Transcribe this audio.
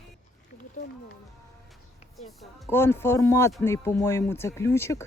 Конформатний, по-моєму, це ключик.